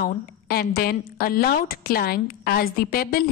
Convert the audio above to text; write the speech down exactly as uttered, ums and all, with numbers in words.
And then a loud clang as the pebble.